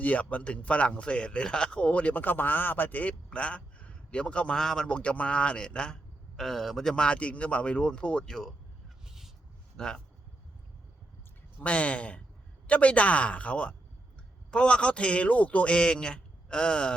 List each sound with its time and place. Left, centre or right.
0.0 s speech: centre
9.0 s a sound: centre
9.7 s speech: centre
11.6 s speech: centre